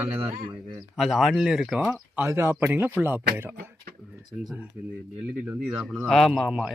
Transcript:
ஆன்லேயே தான் இருக்குமா இது? அது ஆன்லேயே இருக்கும். அது ஆஃப் பண்ணிங்கன்னா ஃபுல்லாக ஆஃப் ஆயிரும். சென்சர் இந்த எல்இடியில் வந்து இது ஆஃப் பண்ணால். ஆமாம்.